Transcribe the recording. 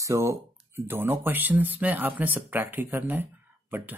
सो दोनों क्वेश्चंस में आपने सब्ट्रैक्ट ही करना है, बट।